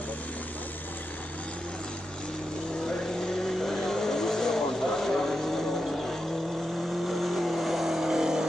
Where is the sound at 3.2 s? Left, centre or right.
Centre.